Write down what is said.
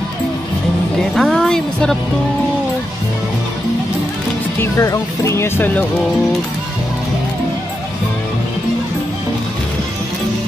And then, ay, masarap to. Sticker ang free niya sa loob.